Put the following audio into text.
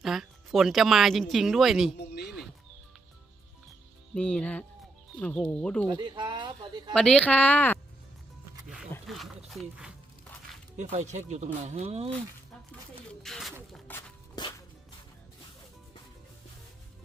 นะฝนจะมาจริง ๆ ด้วยนี่ มุมนี้นี่ นี่นะโอ้โหดู สวัสดีครับสวัสดีครับ สวัสดีค่ะ FC พี่ไฟเช็คอยู่ตรงไหนฮะ